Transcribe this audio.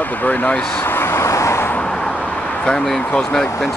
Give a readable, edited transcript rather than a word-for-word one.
The very nice family and cosmetic dental.